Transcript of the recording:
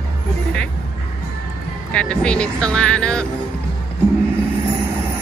Okay. Got the Phoenix to line up.